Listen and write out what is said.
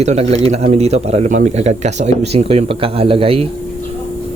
Dito naglagay na kami dito para lumamig agad, kaso ayusin ko yung pagkakalagay.